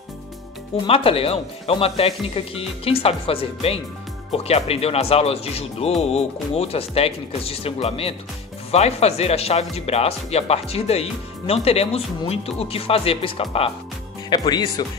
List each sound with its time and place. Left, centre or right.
0.8 s speech: left